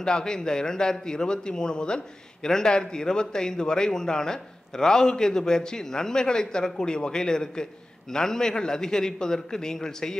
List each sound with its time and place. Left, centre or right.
0.0 s a man's voice: centre